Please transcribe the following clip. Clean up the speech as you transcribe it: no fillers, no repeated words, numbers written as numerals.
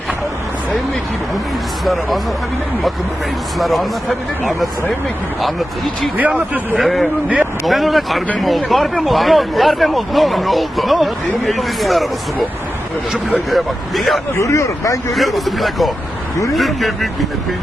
Sayın Vekilim. Bu meclisin arabası. Anlatabilir miyim? Bakın bu meclisin arabası. Anlatabilir miyim? Anlatın. Sayın Vekilim. Anlatın. Niye anlatıyorsunuz ya? Niye? Ben Ne oldu? orada Darbe mi oldu? Darbe mi oldu? Ne oldu? Darbe mi oldu? Ne oldu? Ama ne oldu? Ne oldu? Bu meclisin arabası bu. Şu plakaya bak. Bir yer. Görüyorum, ben görüyorum. Kırmızı plaka o. Türkiye Büyük Millet Meclisi.